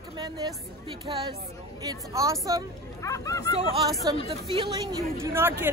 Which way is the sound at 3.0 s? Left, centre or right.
Centre.